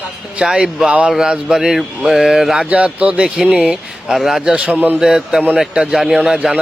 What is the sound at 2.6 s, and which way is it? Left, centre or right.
Speech, centre.